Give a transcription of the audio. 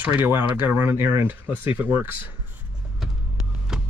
Radio out. I've got to run an errand. Let's see if it works.